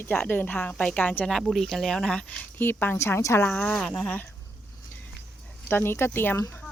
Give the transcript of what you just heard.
จะเดินทางไปกาญจนบุรีกันแล้วนะคะ ที่ปางช้างชลานะคะ ตอนนี้ก็เตรียม